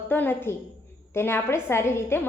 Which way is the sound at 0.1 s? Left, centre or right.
Centre.